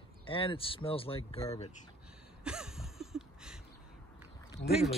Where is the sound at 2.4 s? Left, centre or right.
Centre.